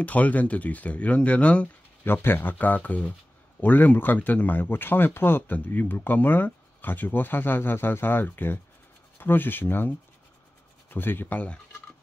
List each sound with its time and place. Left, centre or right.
0.0 s speech: left
2.0 s speech: left